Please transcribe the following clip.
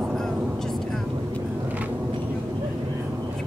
Just.